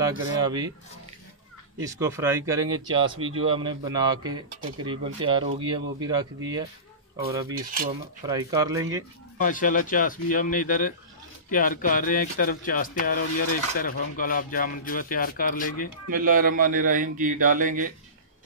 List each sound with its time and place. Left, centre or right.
0.0 s speech: centre
1.8 s speech: centre
9.4 s speech: left
16.1 s a man's voice: right